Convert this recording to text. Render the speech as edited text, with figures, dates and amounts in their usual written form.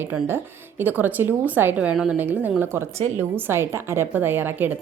ആയിട്ടുണ്ട്. ഇത് കുറച്ച് ലൂസായിട്ട് വേണമെന്നുണ്ടെങ്കിൽ നിങ്ങൾ കുറച്ച് ലൂസായിട്ട് അരപ്പ് തയ്യാറാക്കി എടുത്താൽ.